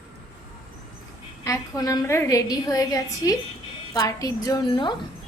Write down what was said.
এখন আমরা রেডি হয়ে গেছি পার্টির জন্য।